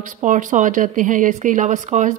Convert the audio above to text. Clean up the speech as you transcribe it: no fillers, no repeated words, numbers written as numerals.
Spots आ जाते हैं या इसके अलावा स्कार्स।